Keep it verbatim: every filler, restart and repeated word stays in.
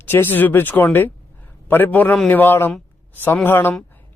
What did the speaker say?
చేసి చూపించుకోండి. పరిపూర్ణం నివారణం సంహరణం.